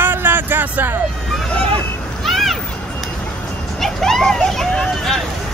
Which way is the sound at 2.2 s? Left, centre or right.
Centre.